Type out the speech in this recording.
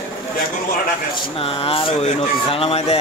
না, আর ওই নতুন চ্যানেলর মাঝে।